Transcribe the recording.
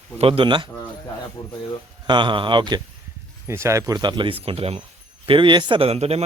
పొద్దున్న. ఛాయ పూర్త ఏదో. ఆహా, ఓకే. ఈ చాయ్ పూర్తి అట్లా తీసుకుంటారేమో. పెరుగు చేస్తారు అదంతా.